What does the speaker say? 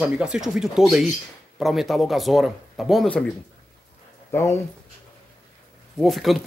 Amigos. Assiste o vídeo todo aí pra aumentar logo as horas, tá bom, meus amigos? Então, vou ficando.